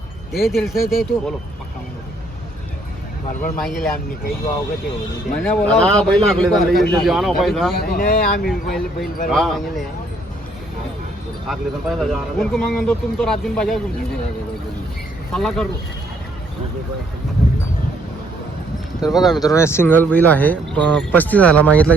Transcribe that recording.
दे दिल से दे तू. बोलो. बरोबर मागिले आम्ही, काही अवगत आहे. मैंने बोला. दादा, बैल आकले तर लई देवा ना पैसा. नाही, आम्ही बैल बैल बरोबर मागिले. आकले तर पैसा द्या. उनको मांगन तो तुम तो रात दिन बाजार घूमते, सल्ला कर. तर बघा मित्रांनो, सिंगल बैल आहे, 35,000 मागितला.